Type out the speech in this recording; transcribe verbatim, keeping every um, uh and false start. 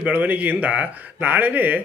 ಬೆಳವಣಿಗೆಯಿಂದ ನಾಳೆನೇ.